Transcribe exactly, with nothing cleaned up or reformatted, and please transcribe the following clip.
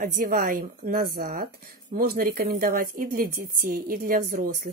Одеваем назад. Можно рекомендовать и для детей, и для взрослых.